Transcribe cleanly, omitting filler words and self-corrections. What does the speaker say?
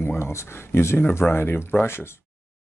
Wells using a variety of brushes.